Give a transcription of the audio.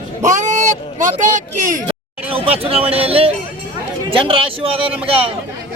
ಭಾರತ್ ಮಾತಾ ಕಿ. ಉಪಚುನಾವಣೆಯಲ್ಲಿ ಜನರ ಆಶೀರ್ವಾದ ನಮಗೆ.